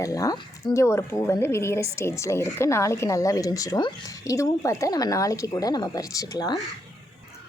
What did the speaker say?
இங்கே ஒரு பூ வந்து விரிகிற ஸ்டேஜில் இருக்குது. நாளைக்கு நல்லா விரிஞ்சிரும். இதுவும் பார்த்தா நம்ம நாளைக்கு கூட நம்ம பறிச்சுக்கலாம்.